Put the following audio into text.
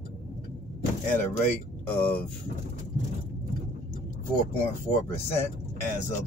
At a rate of 4.4% as of